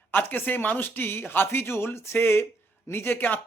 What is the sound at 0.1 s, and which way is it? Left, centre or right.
A man's voice, left.